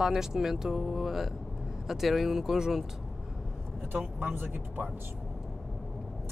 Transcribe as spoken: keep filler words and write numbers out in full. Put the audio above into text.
Neste momento a, a ter no conjunto. Então vamos aqui por partes.